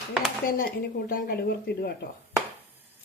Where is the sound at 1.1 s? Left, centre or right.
Left.